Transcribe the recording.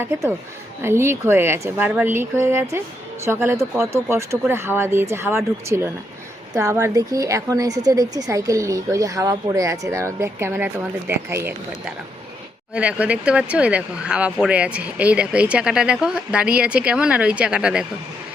রাখে তো লিক হয়ে গেছে, বারবার লিক হয়ে গেছে। সকালে তো কত কষ্ট করে হাওয়া দিয়েছে, হাওয়া ঢুকছিল না। তো আবার দেখি এখন এসেছে, দেখছি সাইকেল লিক, ওই যে হাওয়া পড়ে আছে। দাঁড়াও দেখ ক্যামেরা তোমাদের দেখাই একবার, দাঁড়াও। ওই দেখো, দেখতে পাচ্ছ? ওই দেখো হাওয়া পড়ে আছে। এই দেখো, এই চাকাটা দেখো দাঁড়িয়ে আছে কেমন, আর ওই চাকাটা দেখো।